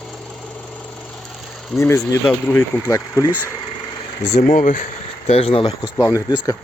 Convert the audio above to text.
Німець мені дав другий комплект коліс зимових, теж на легкосплавних дисках.